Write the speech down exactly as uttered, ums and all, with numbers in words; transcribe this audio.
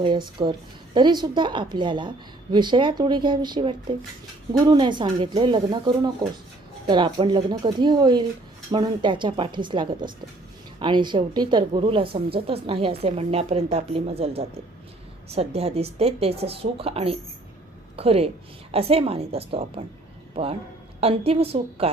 वयस्कर, तरीसुद्धा आपल्याला विषयात उडी घ्यावीशी वाटते. गुरुने सांगितले लग्न करू नकोस, तर आपण लग्न कधी होईल म्हणून त्याच्या पाठीस लागत असतो आणि शेवटी तर गुरुला समजतच नाही असे म्हणण्यापर्यंत आपली मजल जाते. सध्या दिसते तेच सुख आणि खरे असे मानित असतो आपण, पण अंतिम सुख काय?